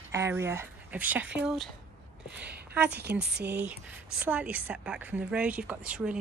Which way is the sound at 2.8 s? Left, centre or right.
Right.